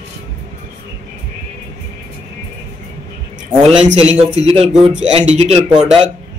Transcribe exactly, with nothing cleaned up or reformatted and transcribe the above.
Online selling of physical goods and digital product.